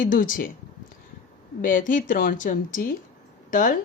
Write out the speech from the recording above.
લીધું છે. 2થી 3 ચમચી તલ.